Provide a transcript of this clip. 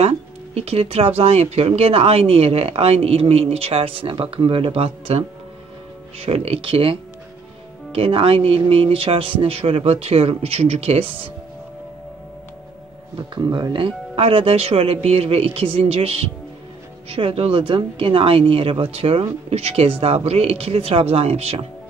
İkili trabzan yapıyorum. Gene aynı yere, aynı ilmeğin içerisine bakın böyle battım. Şöyle 2. Gene aynı ilmeğin içerisine şöyle batıyorum üçüncü kez. Bakın böyle. Arada şöyle 1 ve 2 zincir. Şöyle doladım. Gene aynı yere batıyorum. 3 kez daha buraya ikili trabzan yapacağım.